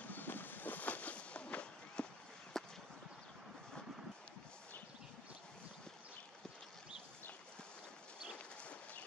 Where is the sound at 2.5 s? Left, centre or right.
Centre.